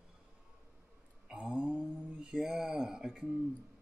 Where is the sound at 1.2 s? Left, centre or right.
Centre.